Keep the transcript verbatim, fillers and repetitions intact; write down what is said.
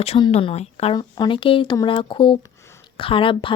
পছন্দ নয়, কারণ অনেকেই তোমরা খুব খারাপ।